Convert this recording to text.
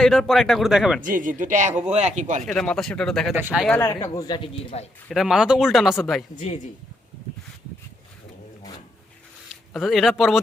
এটার পর একটা করে দেখাবেন। জি জি, দুটো এক হুবহু একই কোয়ালিটি। এটা মাথা শেপটা দেখাই দর্শক। শাহিওয়াল আর একটা গুজরাটি গির ভাই। এটা মাথা তো উল্টা নাসাদ ভাই। জি জি। আচ্ছা, এটা পরবর্তী।